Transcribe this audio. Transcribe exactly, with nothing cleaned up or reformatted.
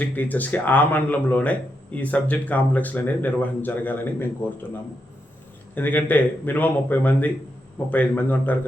టీచర్స్కి ఆ మండలంలోనే ఈ సబ్జెక్ట్ కాంప్లెక్స్లు అనేవి నిర్వహణ జరగాలని మేము కోరుతున్నాము. ఎందుకంటే మినిమం ముప్పై మంది, ముప్పై ఐదు మంది ఉంటారు.